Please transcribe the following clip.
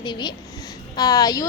ಇದ್ದೀವಿ.